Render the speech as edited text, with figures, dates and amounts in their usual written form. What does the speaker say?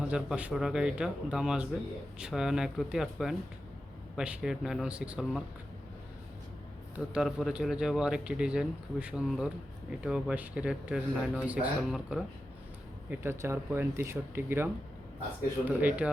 1500 টাকা এটা দাম আসবে। 6 আনা 1 রতি 8 point, 22 carat, 916 hallmark. তো তারপরে চলে যাব আরেকটি ডিজাইন, খুবই সুন্দর। এটাও 22 ক্যারেটের 916 হলমার্ক করা। এটা 4.63 গ্রাম। তো এটা।